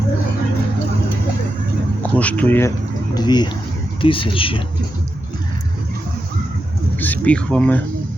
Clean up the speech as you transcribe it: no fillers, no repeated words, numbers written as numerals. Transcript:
Коштує 2000 з піхвами.